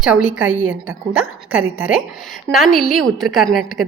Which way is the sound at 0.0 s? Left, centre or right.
Centre.